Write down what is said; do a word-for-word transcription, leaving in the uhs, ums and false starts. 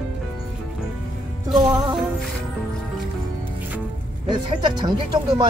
들어와. 네, 살짝 잠길 정도만.